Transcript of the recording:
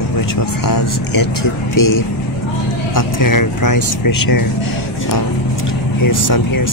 Which will cause it to be up there in price for sure. So here's some here.